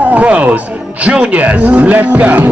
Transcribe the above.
Close. Juniors, let's go.